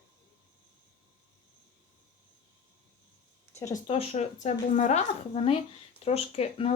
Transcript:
Через те, що це бумеранг, вони трошки не.